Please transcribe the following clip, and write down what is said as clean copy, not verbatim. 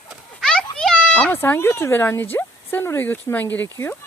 Asya. Ama sen götür ver anneciğim. Sen oraya götürmen gerekiyor.